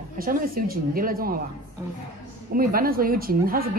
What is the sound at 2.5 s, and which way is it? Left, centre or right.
A woman's voice, right.